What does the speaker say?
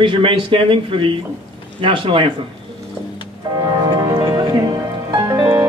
Please remain standing for the national anthem. Okay.